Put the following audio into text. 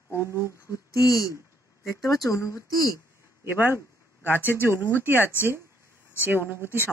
অনুভূতি। দেখতে পাচ্ছ অনুভূতি? এবার গাছের যে অনুভূতি আছে সেই অনুভূতি।